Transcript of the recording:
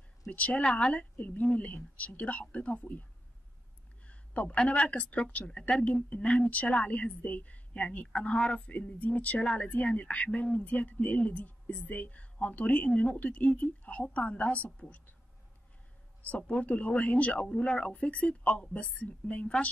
متشالة على ال beam اللي هنا، عشان كده حطيتها فوقيها. طب أنا بقى ك structure اترجم انها متشالة عليها إزاي؟ يعني أنا هعرف ان دي متشالة على دي، يعني الأحمال من دي هتتنقل لدي إزاي؟ عن طريق ان نقطة E دي هحط عندها support، support اللي هو hinge أو roller أو fixed، بس ما ينفعش.